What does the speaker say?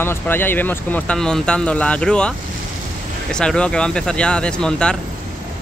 Vamos por allá y vemos cómo están montando la grúa, esa grúa que va a empezar ya a desmontar.